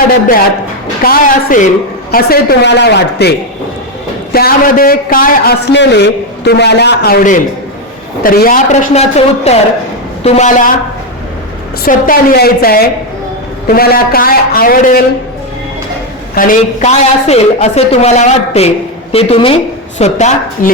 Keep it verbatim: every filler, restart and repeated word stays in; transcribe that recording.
डब्यात काय असेल असे तुम्हाला वाटते? त्यामध्ये काय असलेले तुम्हाला आवडेल? तर या प्रश्नाचं उत्तर तुम्हाला स्वतः लिहायचं आहे. तुम्हाला काय आवडेल आणि काय असेल असे तुम्हाला वाटते ते तुम्ही स्वतः.